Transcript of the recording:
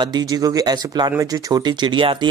मत दीजिए, क्योंकि ऐसे प्लांट में जो छोटी चिड़िया आती है।